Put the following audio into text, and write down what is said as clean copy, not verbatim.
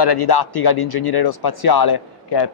L'area didattica di ingegneria aerospaziale, che è